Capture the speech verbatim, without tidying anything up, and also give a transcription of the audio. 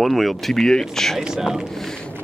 One-wheeled T B H. Nice out.